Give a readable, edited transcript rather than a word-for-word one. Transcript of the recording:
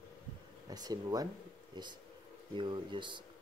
Lesson 1 is you use.